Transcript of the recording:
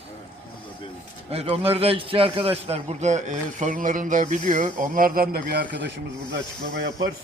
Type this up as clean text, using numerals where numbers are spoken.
Evet, onları da işçi arkadaşlar burada sorunlarını da biliyor. Onlardan da bir arkadaşımız burada açıklama yapar.